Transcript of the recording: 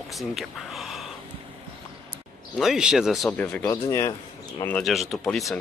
Unboxingiem. No i siedzę sobie wygodnie. Mam nadzieję, że tu policja nie.